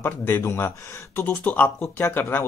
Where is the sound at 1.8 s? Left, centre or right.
Left.